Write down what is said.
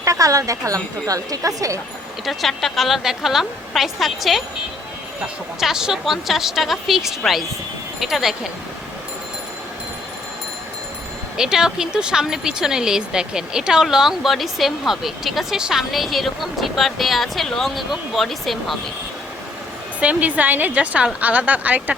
একটা কালার দেখালাম টোটাল, ঠিক আছে? এটা চারটা কালার দেখালাম। প্রাইস থাকছে 450 টাকা ফিক্সড প্রাইস। এটা দেখেন, এটাও কিন্তু সামনে পিছনে লেস দেখেন, এটাও long body same হবে, ঠিক আছে? সামনে যেরকম জিপার দেয়া আছে, লং এবং বডি সেম হবে, সেম ডিজাইনের, জাস্ট আলাদা আরেকটা।